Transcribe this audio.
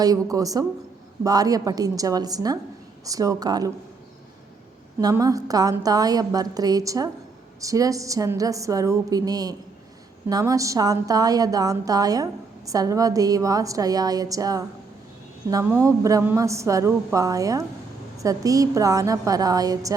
కోసం భార్య పఠించవలసిన శ్లోకాలు. నమః కాంతాయ భర్త్రే చ శిరశ్చంద్రస్వరూపిణే నమః శాంతాయ దాంతాయ సర్వదేవాశ్రయాయ చ నమో బ్రహ్మస్వరూపాయ సతీప్రాణపరాయ చ.